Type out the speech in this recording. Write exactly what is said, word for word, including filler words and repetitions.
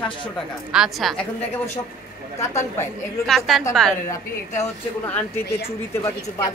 সাতশো টাকা। আচ্ছা, এখন দেখাবো সব কাতান পায়ের। এগুলো কাতান পাড়। আপনি এটা হচ্ছে কোনো আন্টিতে চুরিতে বা কিছু।